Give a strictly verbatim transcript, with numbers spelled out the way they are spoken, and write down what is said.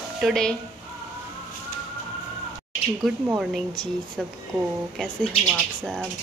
Today. Good morning जी सबको, कैसे हो आप सब?